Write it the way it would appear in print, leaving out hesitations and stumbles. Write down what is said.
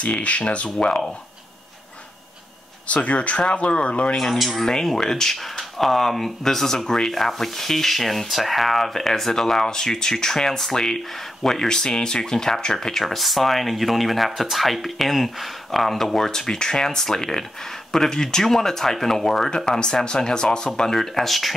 As well. So if you're a traveler or learning a new language, this is a great application to have, as it allows you to translate what you're seeing, so you can capture a picture of a sign and you don't even have to type in the word to be translated. But if you do want to type in a word, Samsung has also bundled S.